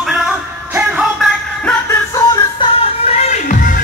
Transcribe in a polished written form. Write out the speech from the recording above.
Can't hold back, nothing's gonna stop me.